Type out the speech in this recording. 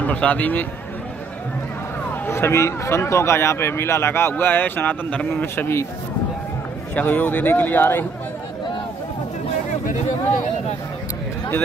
प्रसादी में सभी संतों का यहाँ पे मेला लगा हुआ है। सनातन धर्म में सभी सहयोग देने के लिए आ रहे हैं।